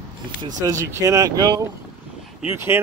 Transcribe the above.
If it says you cannot go, you cannot.